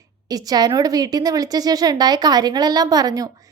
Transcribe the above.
ഇച്ചായനോട് വീട്ടിൽ നിന്ന് വിളിച്ച ശേഷം ഉണ്ടായ കാര്യങ്ങളെല്ലാം പറഞ്ഞു.